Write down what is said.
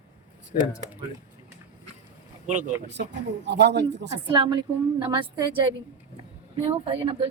सबको आभार व्यक्त कर सकता। अस्सलाम वालेकुम, नमस्ते, जय भीम। मैं हूँ फरीन अब्दुल।